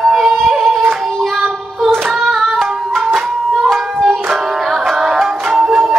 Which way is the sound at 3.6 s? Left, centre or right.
Centre.